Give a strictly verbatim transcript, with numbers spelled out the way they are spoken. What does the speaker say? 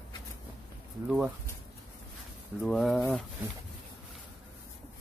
일로와. 일로와. 응.